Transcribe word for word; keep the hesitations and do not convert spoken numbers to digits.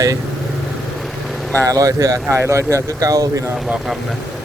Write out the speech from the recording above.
มาร้อยเทื่อถ่ายร้อยเทื่อคือเก่าพี่น้องบอกคำนะ.